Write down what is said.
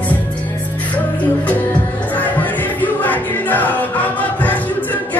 But if you acting up, I'ma pass you to.